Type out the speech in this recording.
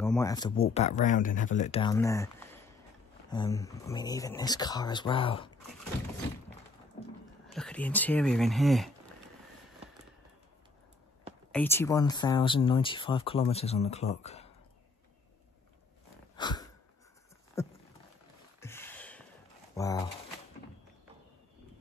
I might have to walk back round and have a look down there. I mean, even this car as well. Look at the interior in here. 81,095 kilometres on the clock. Wow.